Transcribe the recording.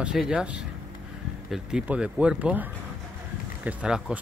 Ellas, el tipo de cuerpo que estará.